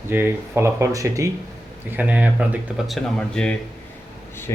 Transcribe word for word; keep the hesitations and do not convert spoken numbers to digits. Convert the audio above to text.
যে ফলাফল সেটি এখানে আপনারা দেখতে পাচ্ছেন। আমার যে।